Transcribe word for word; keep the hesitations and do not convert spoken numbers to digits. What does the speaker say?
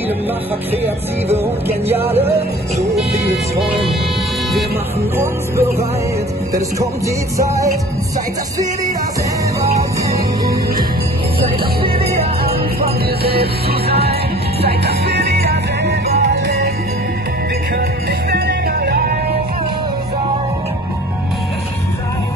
Macher, Kreative und Geniale, so viele Träume. Wir machen uns bereit, denn es kommt die Zeit. Zeit, dass wir wieder selber denken. Zeit, dass wir wieder anfangen, wir selbst zu sein. Zeit, dass wir wieder selber lenken. Wir können nicht mehr länger leise sein. Es ist Zeit.